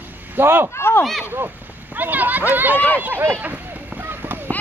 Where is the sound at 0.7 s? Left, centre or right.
Left.